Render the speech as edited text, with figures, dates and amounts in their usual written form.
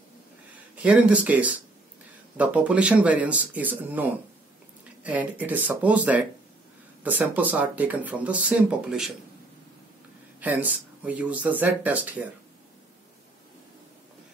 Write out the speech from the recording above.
Here in this case, the population variance is known and it is supposed that the samples are taken from the same population. Hence, we use the Z-test here.